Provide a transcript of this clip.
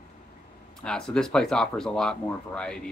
So this place offers a lot more variety.